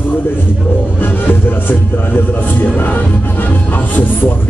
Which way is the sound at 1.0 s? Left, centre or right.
Left.